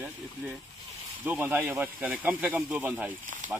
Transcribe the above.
इसलिए 2 बंधाई अवश्य करें, कम से कम 2 बंधाई।